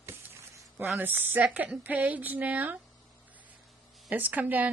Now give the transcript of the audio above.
We're on the second page now. Let's come down.